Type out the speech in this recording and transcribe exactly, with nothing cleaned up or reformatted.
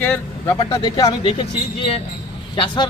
এর ব্যাপারটা দেখে আমি দেখেছি যে ক্যাসার।